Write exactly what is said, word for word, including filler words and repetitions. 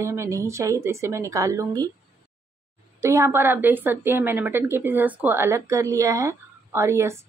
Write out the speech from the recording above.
हमें नहीं चाहिए, तो इसे मैं निकाल लूँगी। तो यहाँ पर आप देख सकते हैं मैंने मटन के पीसेस को अलग कर लिया है और ये।